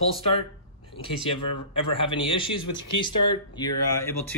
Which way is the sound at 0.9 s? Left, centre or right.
Centre.